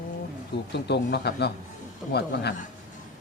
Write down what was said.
ถูกตรงๆเนาะครับเนาะงวดว่างหัน